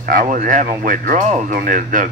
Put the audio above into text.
I was having withdrawals on this duck.